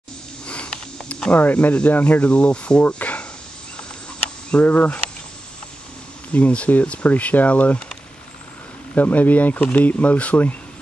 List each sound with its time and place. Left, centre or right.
0.5 s a sound: left
1.3 s speech: left
2.2 s speech: left
3.0 s snake: left
4.6 s speech: left
6.3 s speech: left
8.9 s speech: left